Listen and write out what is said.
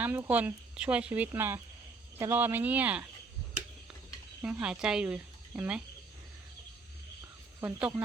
ำทุกคนช่วยชีวิตมา จะรอดไหมเนี่ย ยังหายใจอยู่เห็นไหม ฝนตก